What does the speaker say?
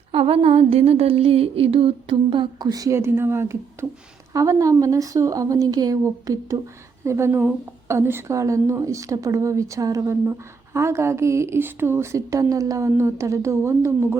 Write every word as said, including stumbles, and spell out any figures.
ಅವನ ದಿನದಲ್ಲಿ ಇದು ತುಂಬ ಖುಷಿಯ ದಿನವಾಗಿತ್ತು. ಅವನ ಮನಸ್ಸು ಅವನಿಗೆ ಒಪ್ಪಿತ್ತು ಇವನು ಅನುಷ್ಕಾಳನ್ನು ಇಷ್ಟಪಡುವ ವಿಚಾರವನ್ನು. ಹಾಗಾಗಿ ಇಷ್ಟು ಸಿಟ್ಟನ್ನೆಲ್ಲವನ್ನು ತಡೆದು ಒಂದು ಮುಗುಳು.